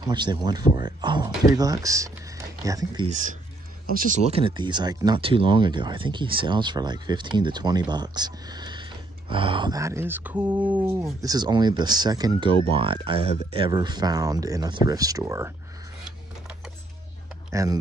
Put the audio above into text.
How much they want for it? Oh, $3. Yeah, I think these, I was just looking at these like not too long ago. I think he sells for like 15 to 20 bucks. Oh, that is cool. This is only the second GoBot I have ever found in a thrift store. And